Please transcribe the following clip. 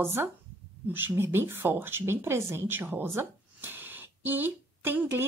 Rosa, um shimmer bem forte, bem presente, rosa. E tem glitter.